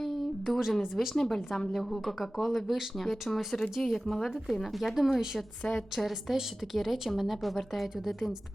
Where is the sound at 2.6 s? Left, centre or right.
Centre.